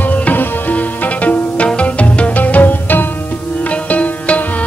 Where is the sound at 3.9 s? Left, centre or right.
Left.